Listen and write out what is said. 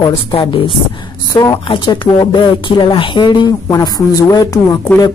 Or studies. So acha tuombee kila la heri wanafunzi wetu wa kule.